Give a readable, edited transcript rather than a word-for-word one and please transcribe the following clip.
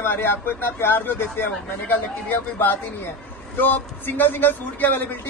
हमारे, आपको इतना प्यार जो देते हैं वो। मैंने कहा लकी भैया कोई बात ही नहीं है। तो अब single single suit की अवेलेबिलिटी।